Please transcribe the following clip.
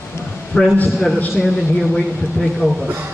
Friends that are standing here waiting to take over.